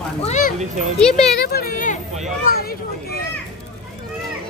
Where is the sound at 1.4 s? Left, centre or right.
Left.